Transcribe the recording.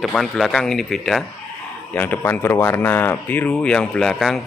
Depan belakang ini beda. Yang depan berwarna biru, yang belakang